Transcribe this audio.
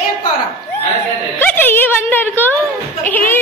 क्या चाहिए बंदर को?